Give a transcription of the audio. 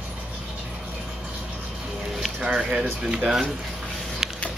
The entire head has been done.